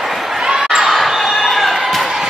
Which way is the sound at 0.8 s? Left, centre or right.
Centre.